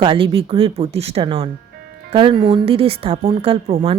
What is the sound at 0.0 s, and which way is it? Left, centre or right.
Speech, right.